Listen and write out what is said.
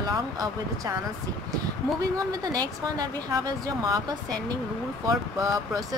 Along with the channel C. Moving on with the next one that we have is your marker sending rule for process.